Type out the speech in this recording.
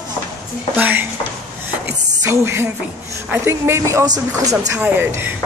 But it's so heavy. I think maybe also because I'm tired.